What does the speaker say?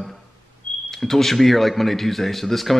The tools should be here like Monday, Tuesday. So this coming